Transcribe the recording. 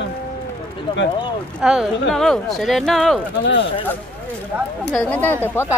Noj lauj, sawv daws noj lauj. Lawv nej tej pov tas.